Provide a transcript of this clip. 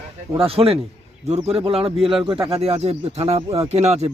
ওরা শোনেনি, জোর করে বলে আমরা বিএলআর করে টাকা দেওয়া আছে, থানা কেনা আছে।